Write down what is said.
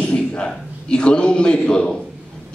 Y con un método.